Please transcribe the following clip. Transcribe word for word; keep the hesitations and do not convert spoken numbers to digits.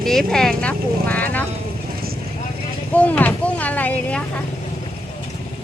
นี้แพงนะปูม้าเนาะ กุ้งอ่ะ กุ้งอะไรเนี่ยค่ะ